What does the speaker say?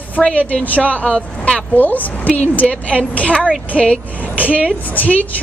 Freya Dinshaw of Apples, Bean Dip, and Carrot Cake. Kids, teachers.